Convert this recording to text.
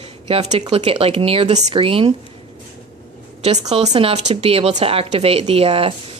You have to click it like near the screen, just close enough to be able to activate the